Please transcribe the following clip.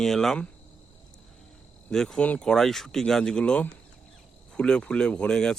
এলাম। দেখুন কড়াইশুঁটি গাছগুলো ফুলে ফুলে ভরে গেছে।